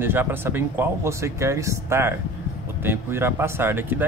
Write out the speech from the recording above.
Planejar para saber em qual você quer estar. O tempo irá passar. Daqui